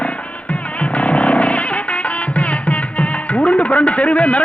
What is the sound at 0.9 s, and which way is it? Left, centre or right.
Music, left.